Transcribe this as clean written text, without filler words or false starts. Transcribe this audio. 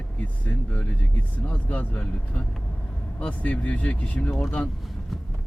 Gitsin, böylece gitsin. Az gaz ver lütfen. Bas debriyajı ki şimdi oradan.